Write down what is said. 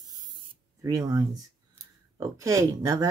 Three lines. Okay, now that